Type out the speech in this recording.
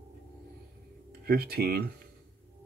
15.